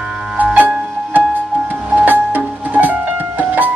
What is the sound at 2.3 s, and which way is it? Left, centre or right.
Music, right.